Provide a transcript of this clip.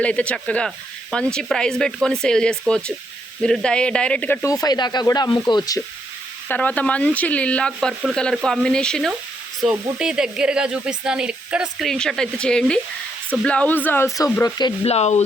అయితే చక్కగా మంచి ప్రైస్ పెట్టుకొని సేల్ చేసుకోవచ్చు. మీరు డైరెక్ట్గా 25 దాకా కూడా అమ్ముకోవచ్చు. తర్వాత మంచి lilac purple colour combination. So బుటీ దగ్గరగా చూపిస్తున్నాను, ఇక్కడ స్క్రీన్ షాట్ అయితే చేయండి. So blouse also brocade blouse.